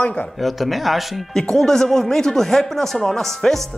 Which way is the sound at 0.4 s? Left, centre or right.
Centre.